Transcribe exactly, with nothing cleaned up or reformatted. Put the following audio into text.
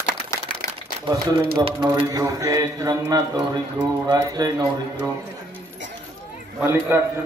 ಬಸವಲಿಂಗಪ್ಪನವರಿದ್ರು, K H Ranganath ಅವರಿದ್ರು, ರಾಜಯ್ಯನವರಿದ್ರು, Mallikarjun.